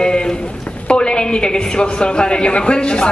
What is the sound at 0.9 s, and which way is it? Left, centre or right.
A woman's voice, left.